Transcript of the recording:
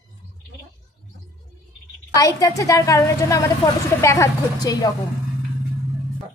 Bike যাচ্ছে, যার কারণের জন্য আমাদের ফটোশুটে ব্যাঘাত ঘটছে এইরকম।